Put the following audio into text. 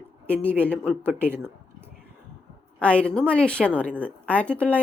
എന്നിവയെല്ലാം ഉൾപ്പെട്ടിരുന്നു ആയിരുന്നു മലേഷ്യ എന്ന് പറയുന്നത്. 1900.